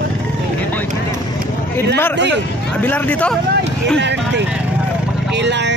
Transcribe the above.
Idmar, Bilardi to? Ilarde.